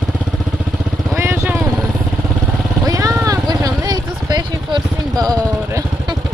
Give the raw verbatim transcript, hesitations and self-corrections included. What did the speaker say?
Olha, Jonas. Olha a água, Jonas. Eita, os peixes foram-se embora.